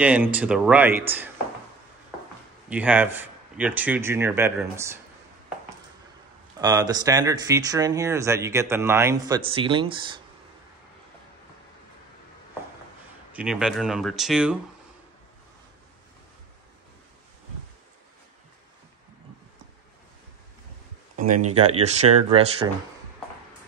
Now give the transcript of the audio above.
In to the right, you have your two junior bedrooms. The standard feature in here is that you get the 9-foot ceilings. Junior bedroom number 2. And then you got your shared restroom.